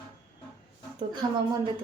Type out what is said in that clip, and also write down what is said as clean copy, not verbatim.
तो थांबा म्हणले.